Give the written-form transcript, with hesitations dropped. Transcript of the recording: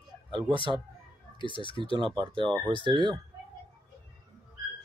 Al WhatsApp que está escrito en la parte de abajo de este video.